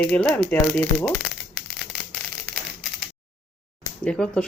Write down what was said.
গেলে আমি তেল দিয়ে দেবো। দেখো তো।